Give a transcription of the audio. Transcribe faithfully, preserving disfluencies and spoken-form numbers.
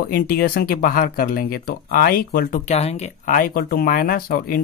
Integration के बाहर कर लेंगे। तो I equal to क्या होंगे, I equal to minus और।